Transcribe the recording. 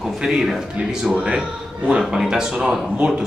Conferire al televisore una qualità sonora molto